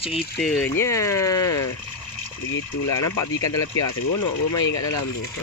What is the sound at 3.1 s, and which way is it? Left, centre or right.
Speech, centre.